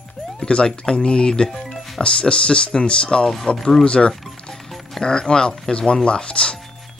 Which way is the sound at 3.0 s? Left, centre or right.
Centre.